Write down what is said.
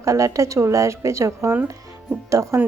কালারটা চলে আসবে যখন, তখন।